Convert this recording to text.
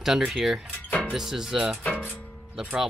Under here, this is the problem.